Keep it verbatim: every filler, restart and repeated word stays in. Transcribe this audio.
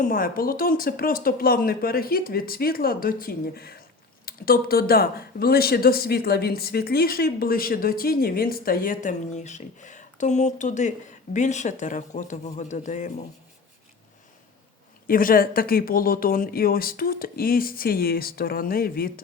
Немає. Полутон — це просто плавний перехід від світла до тіні. Тобто, да, ближче до світла він світліший, ближче до тіні він стає темніший. Тому туди більше теракотового додаємо. І вже такий полутон і ось тут, і з цієї сторони від.